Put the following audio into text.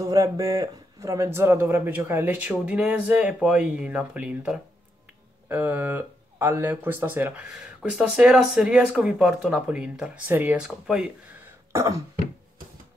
Fra mezz'ora dovrebbe giocare Lecce Udinese e poi Napoli-Inter. Questa sera. Questa sera se riesco vi porto Napoli-Inter. Se riesco. Poi.